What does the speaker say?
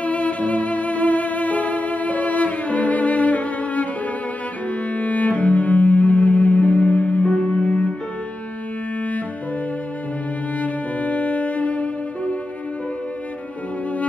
(no speech)